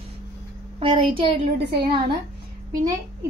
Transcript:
Variety ആയിട്ടുള്ള ഡിസൈനാണ്. പിന്നെ.